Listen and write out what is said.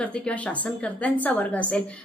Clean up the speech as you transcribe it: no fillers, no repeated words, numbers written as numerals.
किंवा शासनकर्त्यांचा वर्ग असेल.